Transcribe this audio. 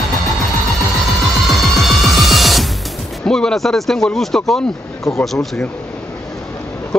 Muy buenas tardes, tengo el gusto con Coco Azul, señor.